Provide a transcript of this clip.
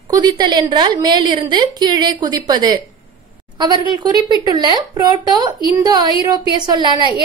குதித்தல் என்றால் மேலிருந்து கீழே குதிப்பது. அவர்கள் குறிப்பிட்டுள்ள புரோட்டோ இந்தோ ஐரோப்பிய சொல்லான